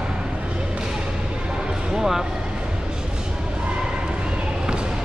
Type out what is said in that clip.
Pull up.